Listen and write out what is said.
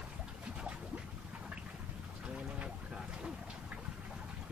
นี่นะครับ ขาด